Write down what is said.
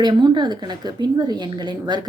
மூன்றாவது கணக்கு, பின்வரும் எண்களின் வர்க்க.